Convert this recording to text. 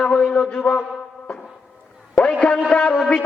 হইল যুবক। ওইখানকার।